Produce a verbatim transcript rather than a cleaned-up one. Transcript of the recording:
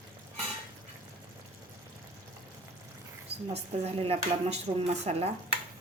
मस्त झालेला आपला मशरूम मसाला.